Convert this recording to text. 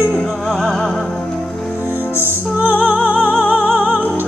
Sancta.